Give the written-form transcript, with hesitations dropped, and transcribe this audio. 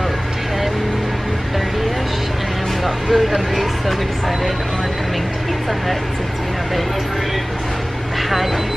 10:30ish, and we got really hungry, so we decided on coming to Pizza Hut since we haven't had pizza.